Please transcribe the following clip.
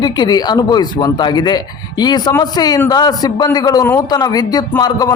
ಕಿರಿಕಿರಿ ಅನುಭವಿಸುವಂತಾಗಿದೆ. ಈ ಸಮಸ್ಯೆಯಿಂದ ಸಿಬ್ಬಂದಿಗಳು ನೂತನ ವಿದ್ಯುತ್ ಮಾರ್ಗವನ್ನು.